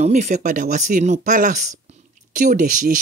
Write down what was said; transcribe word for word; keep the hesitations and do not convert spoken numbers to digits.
Naomi fẹ́ padà wá sí inú palace tí ò dẹ̀ ṣeé.